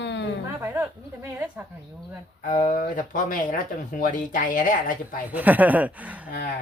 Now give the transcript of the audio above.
ตื่นมาไปแล้วมีแต่แม่ได้ซักให้อยู่เฮือน เออแต่พ่อแม่เราจงหัวดีใจอะเนี่ยเราจะไปพุ่น